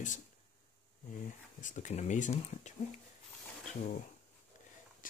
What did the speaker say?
It's looking amazing actually. So.